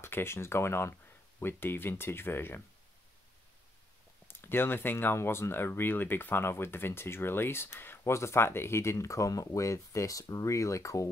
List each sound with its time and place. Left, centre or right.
0.0 s speech: left
4.3 s speech: left